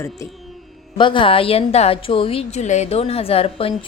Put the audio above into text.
करते. बघा, यंदा 24 जुलै 2025.